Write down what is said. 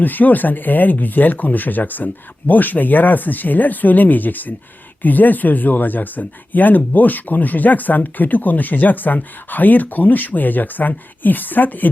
Konuşuyorsan eğer güzel konuşacaksın. Boş ve yararsız şeyler söylemeyeceksin. Güzel sözlü olacaksın. Yani boş konuşacaksan, kötü konuşacaksan, hayır konuşmayacaksan, ifsat.